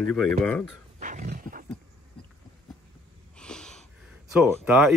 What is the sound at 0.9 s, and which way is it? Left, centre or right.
Dog, right.